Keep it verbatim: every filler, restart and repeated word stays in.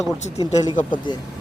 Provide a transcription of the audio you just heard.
করছি তিনটে হেলিকপ্টার দিয়ে।